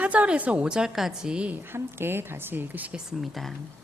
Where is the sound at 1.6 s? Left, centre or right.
Right.